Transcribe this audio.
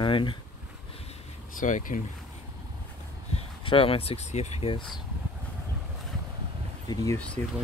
So I can try out my 60 FPS video stabilization.